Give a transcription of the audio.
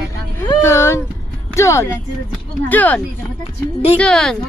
Done. Done. Done. Done.